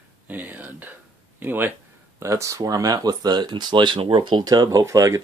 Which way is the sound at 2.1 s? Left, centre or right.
Right.